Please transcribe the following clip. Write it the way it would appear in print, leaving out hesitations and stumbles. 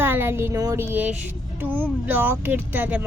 ಅಲ್ಲಿ ನೋಡಿ ಎಷ್ಟು ಬ್ಲಾಕ್ ಇರ್ತದೆ.